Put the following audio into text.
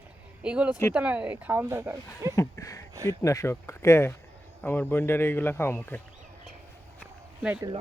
এগুলো সুলতানা খাওয়ান দরকার। কীটনাশক কে আমার বোনটারে এইগুলা খাওয়া মুখে। না, এটা।